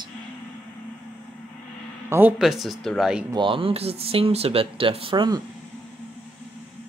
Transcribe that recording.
I hope this is the right one, because it seems a bit different.